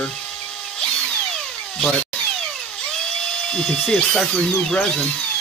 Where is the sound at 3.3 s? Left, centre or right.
Centre.